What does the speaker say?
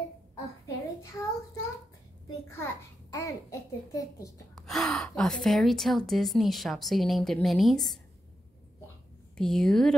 A fairy tale shop because, and it's a Disney shop. A fairy tale Disney shop. So you named it Minnie's? Yeah. Beautiful.